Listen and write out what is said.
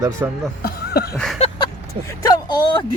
Senden. Tam o.